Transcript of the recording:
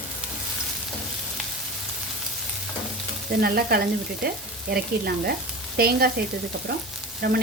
இது நல்லா கலந்து விட்டுட்டு இறக்கிடலாங்க. தேங்காய் சேர்த்ததுக்கப்புறம் ரொம்ப.